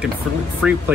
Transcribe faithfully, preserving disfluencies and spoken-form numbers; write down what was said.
Free play.